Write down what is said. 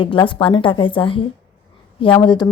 एक ग्लास पाणी टाकायचं आहे. यामध्ये तुम्ही.